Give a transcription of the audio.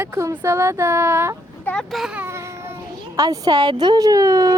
Kumsalada. Asel Duru.